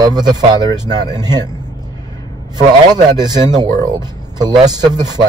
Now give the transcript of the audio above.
Love of the Father is not in him. For all that is in the world, the lust of the flesh,